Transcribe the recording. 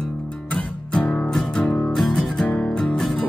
(no speech)